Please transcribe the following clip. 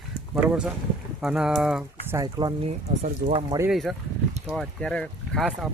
બરાબર છે. અને સાયક્લોનની અસર જોવા મળી રહી છે. તો અત્યારે ખાસ.